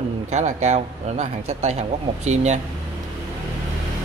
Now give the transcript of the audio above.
Khá là cao, rồi nó hàng xách tay Hàn Quốc một sim nha.